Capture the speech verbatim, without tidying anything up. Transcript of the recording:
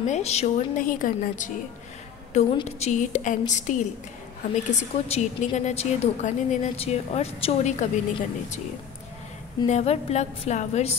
हमें शोर नहीं करना चाहिए। Don't cheat and steal. हमें किसी को चीट नहीं करना चाहिए, धोखा नहीं देना चाहिए और चोरी कभी नहीं करनी चाहिए। Never pluck flowers.